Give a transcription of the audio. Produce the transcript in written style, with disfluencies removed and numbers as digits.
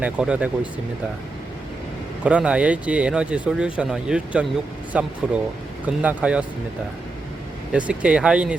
거래되고 있습니다. 그러나 LG 에너지 솔루션은 1.63% 급락하였습니다. SK.